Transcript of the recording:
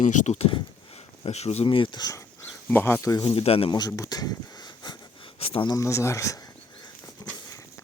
Ніж тут. Ви ж розумієте, що багато його ніде не може бути станом на зараз.